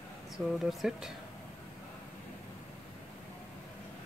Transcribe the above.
So that's it.